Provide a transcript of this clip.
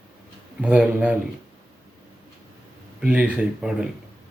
முதல் நாள் வில்லிசை பாடல்.